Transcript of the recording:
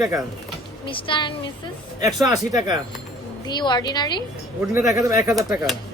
টাকা। Mister and Mrs. 180 টাকা। The Ordinary. Ordinary রাখা যাবে 1000 টাকা।